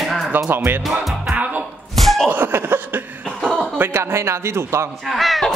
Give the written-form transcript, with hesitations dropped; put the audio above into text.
ต้อง2 เมตร ก็หลับตาก็ เป็นการให้น้ำที่ถูกต้อง ใช่